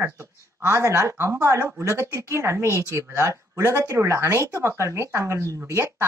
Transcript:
அர்த்தம். ஆதலால் அம்பாளும் உலகத்திற்கே நன்மையை செய்வதால் உலகத்தில் உள்ள அனைத்து மக்களுமே தங்களுடைய.